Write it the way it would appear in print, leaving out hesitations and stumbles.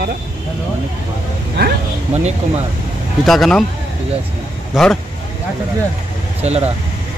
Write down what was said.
मणि कुमार। पिता का नाम? विजय सिंह। घर? सेलरा।